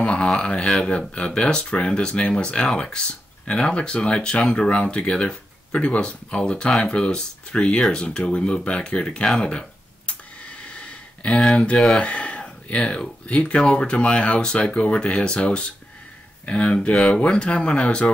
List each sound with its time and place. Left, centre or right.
0.0 s speech: left
10.6 s a sound: left
13.3 s speech: left